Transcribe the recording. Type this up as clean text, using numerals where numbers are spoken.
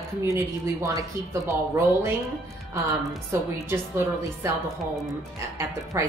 Community, we want to keep the ball rolling, so we just literally sell the home at the price.